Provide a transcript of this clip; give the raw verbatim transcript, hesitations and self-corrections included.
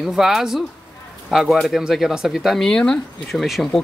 No vaso. Agora temos aqui a nossa vitamina. Deixa eu mexer um pouquinho.